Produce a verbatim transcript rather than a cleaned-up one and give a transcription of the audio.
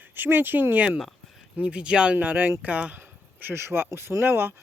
Śmieci nie ma. Niewidzialna ręka przyszła, usunęła.